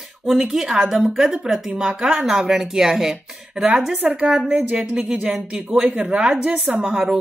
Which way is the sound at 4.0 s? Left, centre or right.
Right.